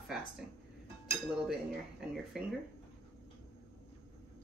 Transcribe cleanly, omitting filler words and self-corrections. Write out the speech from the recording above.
Fasting. Take a little bit in your finger.